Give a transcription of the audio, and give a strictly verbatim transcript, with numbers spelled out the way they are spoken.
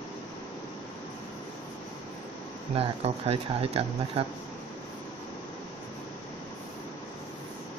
หน้าก็คล้ายๆกันนะครับ